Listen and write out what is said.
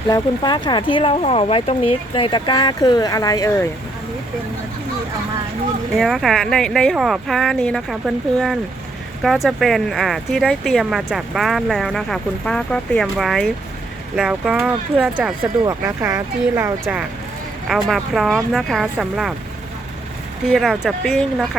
แล้วคุณป้าค่ะที่เราห่อไว้ตรงนี้ในตะกร้าคืออะไรเอ่ย อันนี้เป็นที่เอามานี่ เนี่ยนะคะในห่อผ้านี้นะคะเพื่อนๆ ก็จะเป็นที่ได้เตรียมมาจากบ้านแล้วนะคะ คุณป้าก็เตรียมไว้ แล้วก็เพื่อจะสะดวกนะคะที่เราจะ เอามาพร้อมนะคะสำหรับ ที่เราจะปิ้งนะคะ